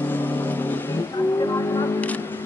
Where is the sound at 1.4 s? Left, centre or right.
Left.